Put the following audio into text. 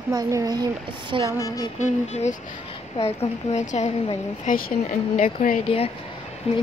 Rahim. Assalamu alaikum viewers, welcome to my channel Mariam Fashion and Decor Idea.